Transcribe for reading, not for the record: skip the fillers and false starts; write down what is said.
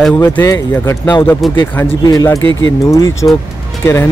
आए हुए थे। यह घटना उदयपुर के खांजीपीर इलाके के नूरी चौक के रहने